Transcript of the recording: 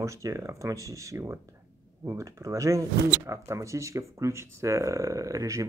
Можете автоматически вот выбрать приложение, и автоматически включится режим.